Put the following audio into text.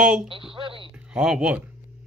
Hey, Freddy. Huh, what?